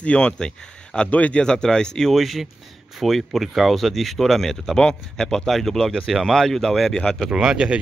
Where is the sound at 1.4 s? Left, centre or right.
Centre.